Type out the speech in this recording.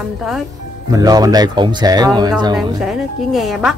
Tới. Mình lo bên đây cũng sẽ mà sao lo này cũng sẽ nó chỉ nghe bắt.